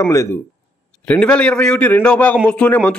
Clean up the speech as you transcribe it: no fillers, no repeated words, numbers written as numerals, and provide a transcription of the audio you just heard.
లేదు. 2021 రెండవ భాగం వస్తూనే మంత్రులు.